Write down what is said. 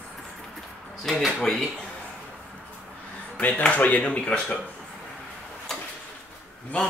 C'est nettoyé. Maintenant, je vais y aller au microscope. Bon,